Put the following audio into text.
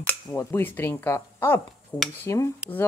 Вот, быстренько обкусим.